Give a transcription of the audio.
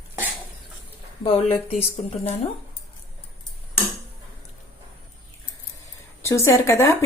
బౌల్లోకి తీసుకుంటున్నాను. చూశారు కదా,